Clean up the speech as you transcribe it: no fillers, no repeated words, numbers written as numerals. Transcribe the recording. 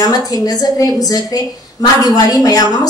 ꯑꯃ ꯊꯦꯡꯅꯖꯈ꯭ꯔꯦ, ꯎꯖꯈ꯭ꯔꯦ꯫ ꯃꯥꯒꯤ ꯋꯥꯔꯤ ꯃꯌꯥꯝ ꯑꯃ꯫